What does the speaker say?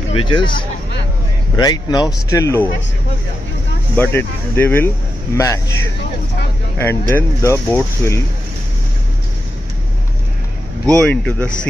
Which is right now still lower, but they will match and then the boats will go into the sea.